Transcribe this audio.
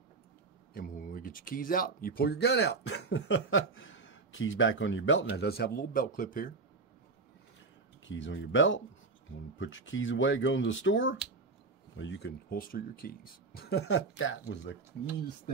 And when we get your keys out, you pull your gun out. Keys back on your belt. Now it does have a little belt clip here. Keys on your belt. You want to put your keys away, go into the store. Well, you can holster your keys. That was the neatest thing.